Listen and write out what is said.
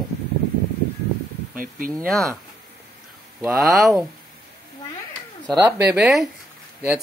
May pinya. Wow! Wow! Sarap, bebe.